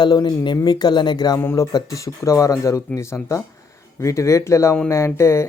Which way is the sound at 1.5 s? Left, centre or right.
Left.